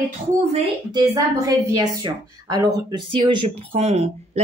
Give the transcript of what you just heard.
Trouver des abréviations. Alors, si je prends